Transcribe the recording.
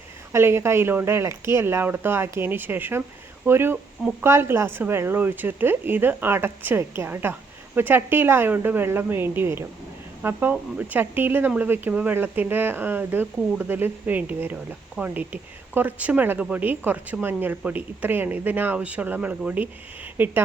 അല്ലെങ്കിൽ കയ്യിലുകൊണ്ട് ഇളക്കി എല്ലായിടത്തും ആക്കിയതിന് ശേഷം ഒരു 3/4 ഗ്ലാസ് വെള്ളം ഒഴിച്ചിട്ട് ഇത് അടച്ച് വെക്കുക കേട്ടോ. അപ്പോൾ ചട്ടിയിലായതുകൊണ്ട് വെള്ളം വേണ്ടി വരും. അപ്പോൾ ചട്ടിയിൽ നമ്മൾ വെക്കുമ്പോൾ വെള്ളത്തിന്റെ ഇത് കൂടുതൽ വേണ്ടി വരുമല്ലോ ക്വാണ്ടിറ്റി. കുറച്ച് മുളക് പൊടി, കുറച്ച് മഞ്ഞൾപ്പൊടി, ഇത്രയാണ് ഇതിനാവശ്യമുള്ള മുളക് പൊടി ഇട്ടാൽ.